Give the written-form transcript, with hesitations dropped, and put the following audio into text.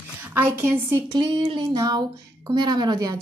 I can see clearly now. Cum era melodia?